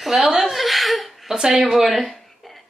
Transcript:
Geweldig. Wat zijn je woorden?